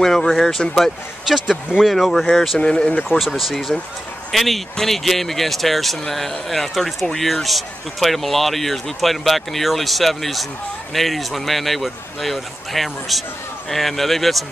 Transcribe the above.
Win over Harrison, but just to win over Harrison in the course of a season. Any game against Harrison in our 34 years, we played them a lot of years. We played them back in the early 70s and 80s when, man, they would hammer us. And they've had some